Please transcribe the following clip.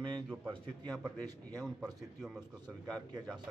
में जो परिस्थितियां प्रदेश की हैं उन परिस्थितियों में उसको स्वीकार किया जा सकता।